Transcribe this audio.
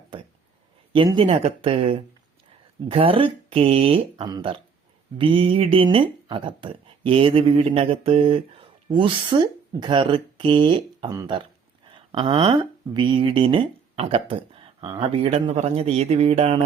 എന്തിനകത്ത്? ഘർ കേ അന്തർ, വീടിന് അകത്ത്. ഏത് വീടിനകത്ത്? ഉസ് ഘർ കേ അന്തർ, ആ വീടിന് അകത്ത്. ആ വീടെന്ന് പറഞ്ഞത് ഏത് വീടാണ്?